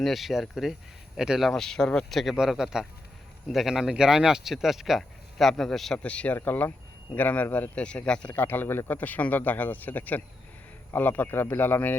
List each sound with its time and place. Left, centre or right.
0.0 s speech: centre
1.5 s a man's voice: centre
6.0 s speech: left
6.3 s a man's voice: left
7.8 s speech: centre
8.4 s a man's voice: left